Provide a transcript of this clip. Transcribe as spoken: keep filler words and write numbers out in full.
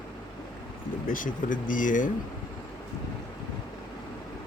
বেশি করে দিয়ে।